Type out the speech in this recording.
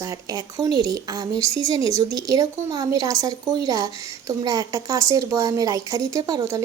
আর এখনের এই আমের সিজনে যদি এরকম আমের আচার কইরা তোমরা একটা কাঁচের বয়ামে রাইখা দিতে পারো, তাহলে।